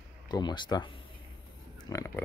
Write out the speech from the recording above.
Cómo está. Bueno, por